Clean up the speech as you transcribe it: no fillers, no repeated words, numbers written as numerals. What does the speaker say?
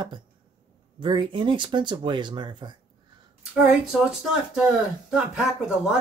Very inexpensive way, as a matter of fact. All right, so it's not packed with a lot.